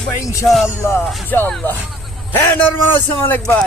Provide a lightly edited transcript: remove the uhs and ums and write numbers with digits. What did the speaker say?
ভাই, ইনশাআল্লাহ। ইনশাআল্লাহ। হ্যাঁ, নরমাল আছে মালিক ভাই।